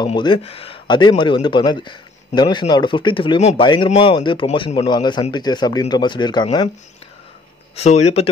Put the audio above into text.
ஆகும்போது அதே மாதிரி வந்து பார்த்தீங்கன்னா தனுஷ் அண்ணாவோட 50th ஃபிலிமும் பயங்கரமாக வந்து ப்ரொமோஷன் பண்ணுவாங்க சன் பிக்சர்ஸ் அப்படின்ற மாதிரி சொல்லியிருக்காங்க. ஸோ இதை பற்றி.